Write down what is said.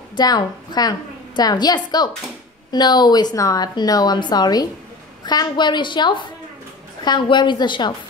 Down, Khang. Down. Yes, go. No, it's not. No, I'm sorry. Khang, where is shelf? Khang, where is the shelf?